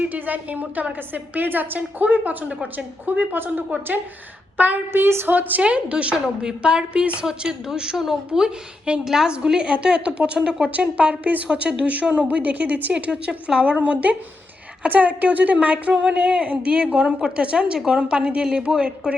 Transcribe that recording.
Design এই মুহূর্তে আমার কাছে পেয়ে যাচ্ছেন, খুবই পছন্দ করছেন, খুবই পছন্দ করছেন। পার পিস হচ্ছে 290, পার পিস হচ্ছে 290। এই গ্লাসগুলি এত এত পছন্দ করছেন, পার পিস হচ্ছে 290। দেখিয়ে দিচ্ছি, এটি হচ্ছে ফ্লাওয়ার মধ্যে। আচ্ছা, কেউ যদি মাইক্রোওভেনে দিয়ে গরম করতে চান, যে গরম পানি দিয়ে লেবু এড করে।